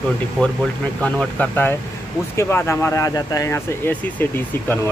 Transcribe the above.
24 volt में convert करता है। उसके बाद हमारा आ जाता है यहाँ से AC से DC convert.